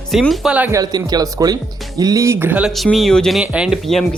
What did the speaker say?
Simple ಆಗಿ ಹೇಳ್ತೀನಿ, ಕೇಳಿಸ್ಕೊಳ್ಳಿ. ಇಲ್ಲಿ ಗೃಹಲಕ್ಷ್ಮಿ ಯೋಜನೆ ಆ್ಯಂಡ್ PM.